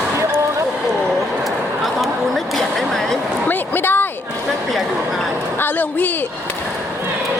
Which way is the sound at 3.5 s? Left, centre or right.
Left.